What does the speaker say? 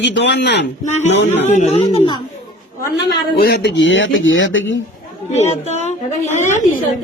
কি তোমার নাম? না ওর নাম? ওই হাতে কি? এই হাতে কি? এই হাতে কি? তো।